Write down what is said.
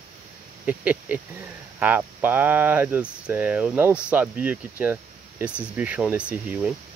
Rapaz do céu, eu não sabia que tinha esses bichão nesse rio, hein?